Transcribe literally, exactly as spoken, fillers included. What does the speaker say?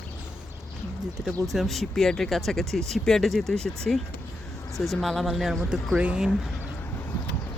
যেটা বলছিলাম শিপইয়ার্ডের কাছাকাছি, শিপইয়ার্ডে যেহেতু এসেছি, সো যে মালামাল নেওয়ার মতো ক্রেন।